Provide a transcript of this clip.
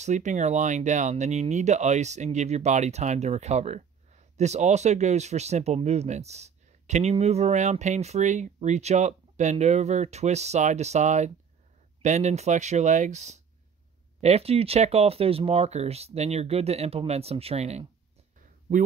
Sleeping or lying down, then you need to ice and give your body time to recover. This also goes for simple movements. Can you move around pain-free? Reach up, bend over, twist side to side, bend and flex your legs? After you check off those markers, then you're good to implement some training. We